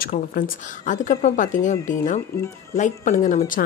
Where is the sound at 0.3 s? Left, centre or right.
Left.